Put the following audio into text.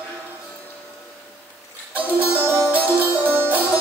(no speech)